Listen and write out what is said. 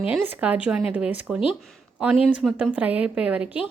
Onions, కాజు అనేది వేసుకొని onions మొత్తం ఫ్రై అయిపోయే వరకు.